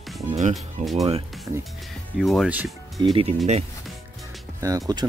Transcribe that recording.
오늘 6월 11일인데 고추.